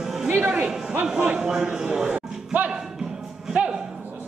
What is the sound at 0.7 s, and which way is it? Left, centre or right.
A man's voice, centre.